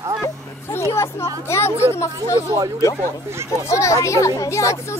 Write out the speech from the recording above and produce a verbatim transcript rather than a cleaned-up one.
So. Er hat so gemacht. So. Oder die, die hat so.